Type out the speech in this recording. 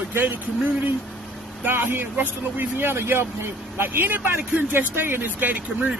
A gated community down here in Ruston, Louisiana. Yeah, like anybody couldn't just stay in this gated community.